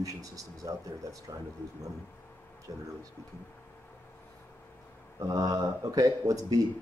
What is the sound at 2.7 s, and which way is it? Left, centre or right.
Speech, right.